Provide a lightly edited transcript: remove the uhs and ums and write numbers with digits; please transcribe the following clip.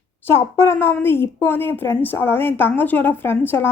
So அப்புறம் தான் வந்து இப்போ வந்து என் ஃப்ரெண்ட்ஸ், அதாவது என் தங்கச்சியோட ஃப்ரெண்ட்ஸ் எல்லாம்.